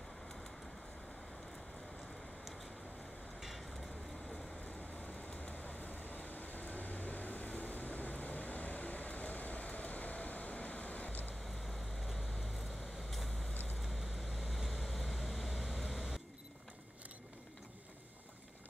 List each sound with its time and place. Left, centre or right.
3.3 s a sound: centre
5.0 s vehicle: left
11.4 s vehicle: centre
13.5 s vehicle: left
13.7 s vehicle: centre
15.9 s camera: centre